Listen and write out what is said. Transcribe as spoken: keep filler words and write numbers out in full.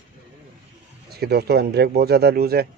इसकी दोस्तों hand brake बहुत ज़्यादा लूज़ है।